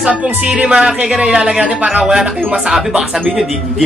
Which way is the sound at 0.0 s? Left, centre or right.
Right.